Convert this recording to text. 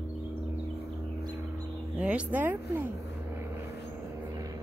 Where's the airplane?